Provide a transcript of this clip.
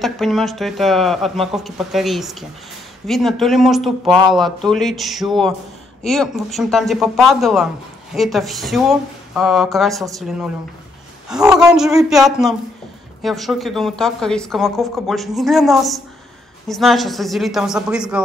Так понимаю, что это от морковки по-корейски. Видно, то ли, может, упало, то ли чё. И, в общем, там, где попадало, это все красился линолеум. Оранжевые пятна. Я в шоке, думаю, так, корейская морковка больше не для нас. Не знаю, сейчас азелитом забрызгала.